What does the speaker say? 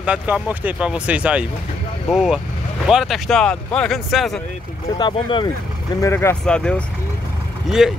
Que eu mostrei pra vocês aí, viu? Boa. Bora, testado. Bora, grande César. Você tá bom, meu amigo? Primeiro, graças a Deus. E